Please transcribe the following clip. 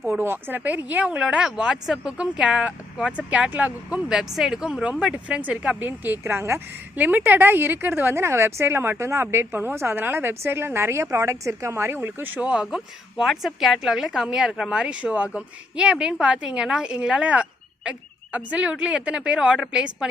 போடுவோம். சில பேர் ஏன் உங்களோட வாட்ஸ்அப்புக்கும் வாட்ஸ்அப் கேட்லாகுக்கும் வெப்சைட்டுக்கும் ரொம்ப டிஃப்ரென்ஸ் இருக்குது அப்படின்னு கேட்குறாங்க. லிமிட்டடாக இருக்கிறது வந்து நாங்கள் வெப்சைட்டில் மட்டும்தான் அப்டேட் பண்ணுவோம். ஸோ அதனால் வெப்சைட்டில் நிறைய ப்ராடக்ட்ஸ் இருக்க மாதிரி உங்களுக்கு ஷோ ஆகும். வாட்ஸ்அப் கேட்லாகில் கம்மியாக இருக்கிற மாதிரி ஷோ ஆகும். ஏன் அப்படின்னு பார்த்தீங்கன்னா, எங்களால் அப்சல்யூட்லி எத்தனை பேர் ஆர்டர் ப்ளேஸ் பண்ணி.